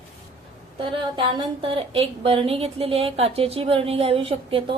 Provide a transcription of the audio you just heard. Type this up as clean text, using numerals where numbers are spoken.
तर त्यानंतर एक बरणी घेतलेली आहे, काचेची बरणी घ्यावी शक्यतो.